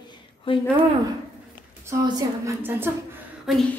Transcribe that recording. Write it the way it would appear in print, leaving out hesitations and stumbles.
होइन, सो चाहिँ हामी जान्छौँ। अनि।